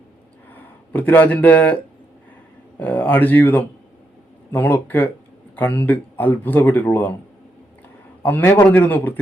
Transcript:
പൃഥ്വിരാജിന്റെ ആടുജീവിതം നമ്മളൊക്കെ കണ്ട് അത്ഭുതപ്പെട്ടിട്ടുള്ളതാണ്. അന്നേ പറഞ്ഞിരുന്നു.